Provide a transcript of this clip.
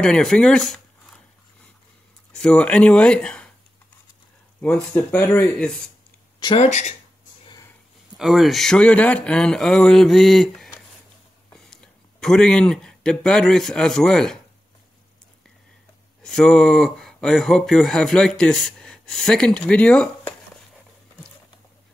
On your fingers. So anyway, once the battery is charged, I will show you that, and I will be putting in the batteries as well. So I hope you have liked this second video.